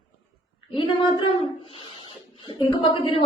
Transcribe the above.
ఈయన మాత్రం ఇంకో పక్క తిరిగి.